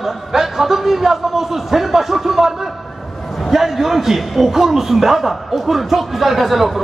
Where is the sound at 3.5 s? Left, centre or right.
Centre.